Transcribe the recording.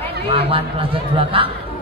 Wawan kelas ke belakang.